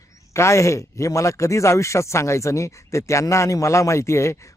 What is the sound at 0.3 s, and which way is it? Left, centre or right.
Speech, left.